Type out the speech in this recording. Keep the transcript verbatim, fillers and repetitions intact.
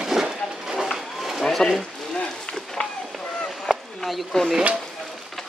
Nó sắp. Nào you cô nữa.